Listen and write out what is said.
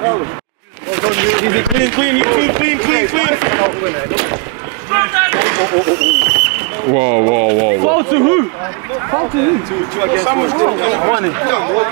Easy, clean, clean, clean, clean, clean, clean. Whoa, whoa, whoa, whoa. Foul to who? Foul to who? Two against one. One.